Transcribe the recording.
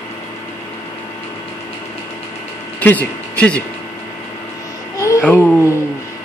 Kizzy, Kizzy. Oh.